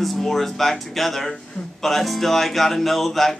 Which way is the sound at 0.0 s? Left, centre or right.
Centre.